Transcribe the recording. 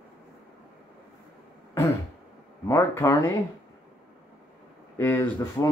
Mark Carney is the